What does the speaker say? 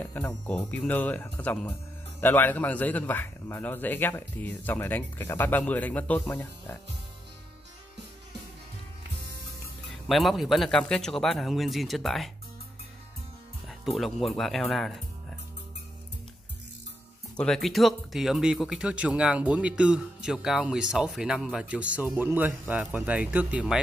Cái dòng cổ Pioneer ấy, các dòng đại loại là cái màng giấy cân vải mà nó dễ ghép ấy, thì dòng này đánh kể cả bát 30 đánh mất tốt mà nhá. Đấy. Máy móc thì vẫn là cam kết cho các bác là nguyên zin chất bãi. Đấy, tụ lọc nguồn của hãng Elna này. Đấy. Còn về kích thước thì âm ly có kích thước chiều ngang 44, chiều cao 16,5 và chiều sâu 40. Và còn về hình thức thì máy